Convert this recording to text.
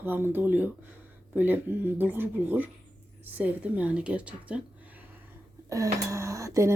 Kıvamında oluyor. Böyle bulgur bulgur. Sevdim yani gerçekten.